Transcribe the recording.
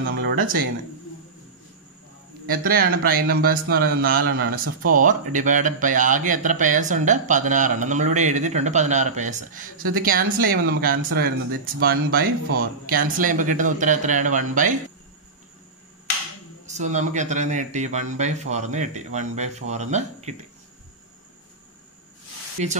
നമ്മളിവിടെ ചെയ്യുന്നത്. എത്രയാണ് പ്രൈം നമ്പേഴ്സ് എന്ന് പറയുന്നത്? നാലെണ്ണമാണ്. So 4 divided by ആകെ എത്ര പേഴ്സ് ഉണ്ട്? 16 എണ്ണം. നമ്മളിവിടെ എഴുതിയിട്ടുണ്ട് 16 പേഴ്സ്. സോ ഇത് ക്യാൻസൽ ചെയ്യുമ്പോൾ നമുക്ക് ആൻസർ വരുന്നത് it's 1/4. Cancel ചെയ്യുമ്പോൾ കിട്ടുന്ന ഉത്തരം എത്രയാണ്? 1 ബൈ. സോ നമുക്ക് എത്രയെന്ന് കിട്ടി? 1/4 എന്ന് കിട്ടി. 1/4 എന്ന് കിട്ടി. ഈ